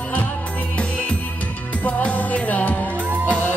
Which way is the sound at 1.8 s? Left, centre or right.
Left.